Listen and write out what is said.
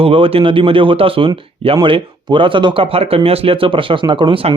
भोगावती नदीमध्ये होत असून यामुळे पुराचा धोका फार कमी असल्याचं प्रशासनाकडून सांगण्यात.